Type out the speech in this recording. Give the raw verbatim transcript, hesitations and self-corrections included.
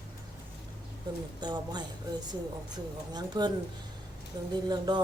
เพิ่นแต่ว่าบ่ให้เอ่ยชื่อออกสื่อออกหยังเพิ่น เรื่องดินเรื่องดอน.